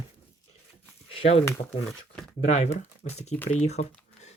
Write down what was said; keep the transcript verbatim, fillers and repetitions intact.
Ще один пакуночок. Драйвер ось такий приїхав.